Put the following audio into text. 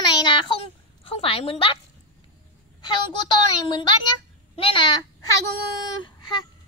Này là không phải mình bắt. Hai con cua to này mình bắt nhá. Nên là hai con.